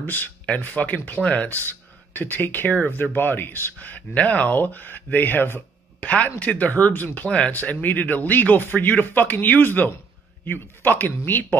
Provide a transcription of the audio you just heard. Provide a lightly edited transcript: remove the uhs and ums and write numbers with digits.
And fucking plants to take care of their bodies. Now they have patented the herbs and plants and made it illegal for you to fucking use them. You fucking meatball.